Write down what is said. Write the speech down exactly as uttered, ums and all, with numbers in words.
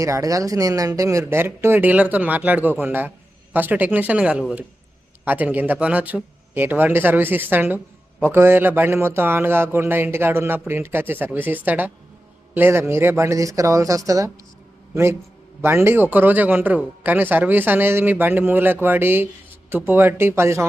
మీరు అడగాల్సింది ఏంటంటే, మీరు డైరెక్ట్ డీలర్తో మాట్లాడుకోకుండా ఫస్ట్ టెక్నీషియన్ కలువురి. అతనికి ఎంత పని వచ్చు, ఎటువంటి సర్వీస్ ఇస్తాడు, ఒకవేళ బండి మొత్తం ఆన్ కాకుండా ఇంటికాడ ఉన్నప్పుడు ఇంటికి వచ్చి సర్వీస్ ఇస్తాడా, లేదా మీరే బండి తీసుకురావాల్సి వస్తుందా? మీ బండి ఒక్కరోజే కొంటారు, కానీ సర్వీస్ అనేది మీ బండి మూలకు పడి తుప్పు పట్టి పది సంవత్సరాలు.